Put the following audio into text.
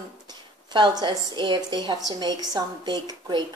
felt as if they have to make some big, great